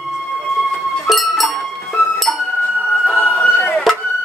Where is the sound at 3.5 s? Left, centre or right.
Left.